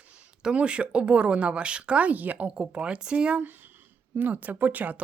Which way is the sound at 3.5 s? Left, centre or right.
Right.